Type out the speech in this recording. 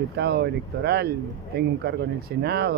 Resultado electoral, tengo un cargo en el Senado.